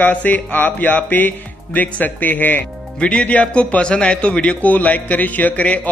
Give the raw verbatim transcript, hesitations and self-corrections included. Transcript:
से आप यहाँ पे देख सकते हैं। वीडियो यदि आपको पसंद आए तो वीडियो को लाइक करें, शेयर करें।